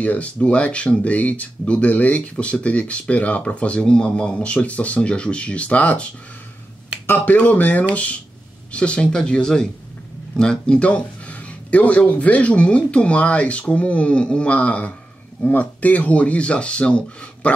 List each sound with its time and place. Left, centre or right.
0.0 s speech: left
7.2 s speech: left